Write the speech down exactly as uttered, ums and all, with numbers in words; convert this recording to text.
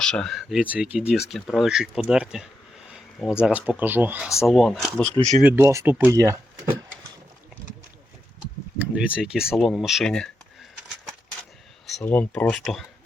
Ще, дивіться, які диски, правда, чуть подерті. От зараз покажу салон. Безключові доступи є. Дивіться, який салон в машині. Салон просто.